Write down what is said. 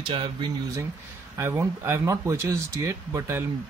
Which I have been using. I have not purchased yet, but I'll